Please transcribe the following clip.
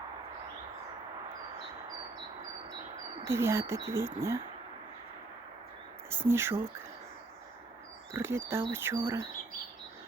9 квітня. Сніжок пролітав вчора.